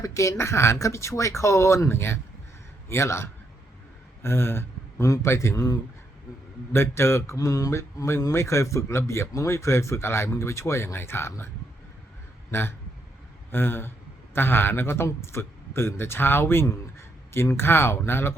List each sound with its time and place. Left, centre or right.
0.0 s a man's voice: left
6.7 s a man's voice: left
7.3 s mantra: left
7.7 s a man's voice: left